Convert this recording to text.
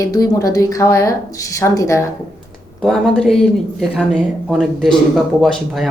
দুই মুঠা দুই খাওয়ায় শান্তিতে রাখুক। তো আমাদের এই এখানে অনেক দেশি বা প্রবাসী ভাই।